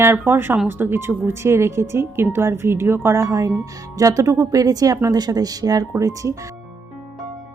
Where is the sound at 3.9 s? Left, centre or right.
Right.